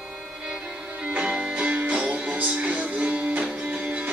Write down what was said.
Almost heaven.